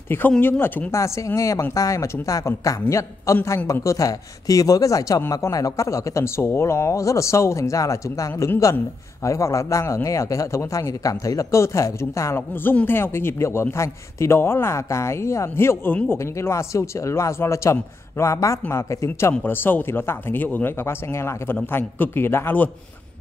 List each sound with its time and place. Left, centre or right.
0.4 s a man's voice: left